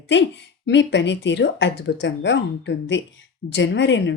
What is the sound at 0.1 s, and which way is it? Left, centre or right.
Speech, left.